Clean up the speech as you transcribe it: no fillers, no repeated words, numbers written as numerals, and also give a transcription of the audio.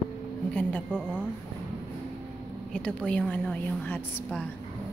Ang ganda po, oh. Ito po yung ano, yung hot spa.